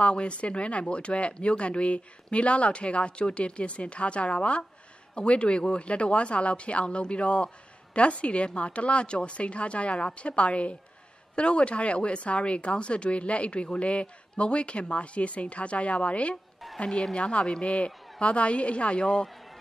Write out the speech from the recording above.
ပါဝင်ဆင်နွှဲနိုင်ဖို့အတွက် မြို့ခံတွေ မေလလောက်ထဲက ကြိုတင်ပြင်ဆင်ထားကြတာပါ။ အဝတ်တွေကို လက်တဝါးစာလောက်ဖြစ်အောင် လုံးပြီး ဓာတ်ဆီထဲမှာ တလကျော်စိမ်ထားကြရတာဖြစ်ပါတယ်။ သူတို့ဝတ်ထားတဲ့ အဝတ်အစားတွေ၊ ခေါင်းစွပ်တွေ၊ လက်အိတ်တွေကိုလည်း မဝတ်ခင်မှာ ရေစိမ်ထားကြရပါတယ်။ အန္တရာယ်များလှပေမဲ့ ဘာသာရေးအရရော။